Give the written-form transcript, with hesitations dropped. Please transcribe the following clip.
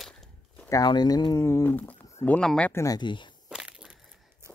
Cao lên đến 4-5 mét thế này thì.